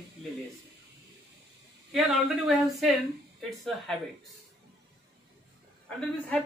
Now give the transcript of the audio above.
Liliaceae. Here already we have seen its habits. Under this habit,